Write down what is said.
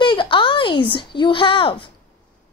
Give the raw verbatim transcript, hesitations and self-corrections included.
Big eyes you have.